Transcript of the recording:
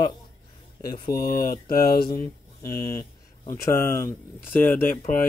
And for 1,000, and I'm trying to sell that price.